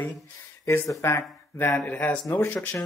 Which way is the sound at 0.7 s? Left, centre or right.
Left.